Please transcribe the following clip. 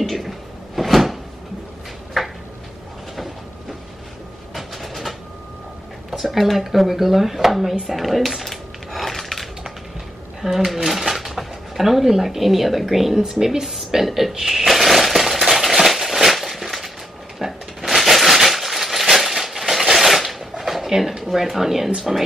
Do. So I like arugula on my salads. I don't really like any other greens, maybe spinach, and red onions for my